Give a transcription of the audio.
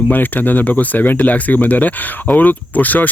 ತುಂಬಾ ಇಷ್ಟ ಅಂತ ಹೇಳ್ಬೇಕು. 70 ಲ್ಯಾಕ್ಸಿಗೆ ಬಂದರೆ ಅವರು ವರ್ಷ ವರ್ಷ.